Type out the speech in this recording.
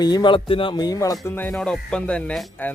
മീൻ വളർത്തുന്നതിനോടൊപ്പം തന്നെ.